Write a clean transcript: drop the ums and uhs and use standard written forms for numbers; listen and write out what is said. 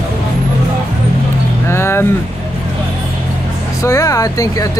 So yeah, I think